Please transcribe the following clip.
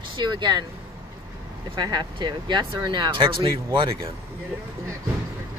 You again if I have to. Yes or no? Text me what again?